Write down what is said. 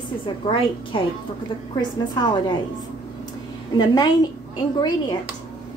This is a great cake for the Christmas holidays. And the main ingredient